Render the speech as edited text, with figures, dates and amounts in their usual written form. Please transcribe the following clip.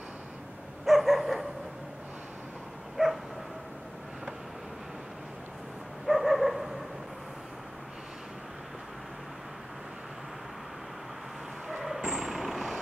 (no speech)